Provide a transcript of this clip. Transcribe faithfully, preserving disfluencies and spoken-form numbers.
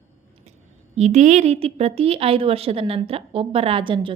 ಇದೇ ರೀತಿ ಪ್ರತಿ ಐದು ವರ್ಷದ ನಂತರ ಒಬ್ಬ ರಾಜನ ಜೊತೆ.